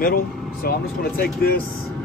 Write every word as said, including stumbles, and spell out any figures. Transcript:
Middle. So I'm just gonna take this.